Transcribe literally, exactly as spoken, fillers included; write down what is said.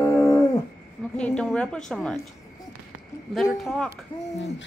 Okay, don't rub her so much. Let her talk.